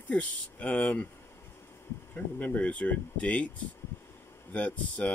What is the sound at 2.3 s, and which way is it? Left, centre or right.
Speech, left.